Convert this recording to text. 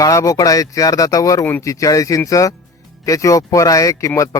काळा बोकड आहे, चार दातावर, उंची 40 इंच. त्याची ऑफर आहे किंमत.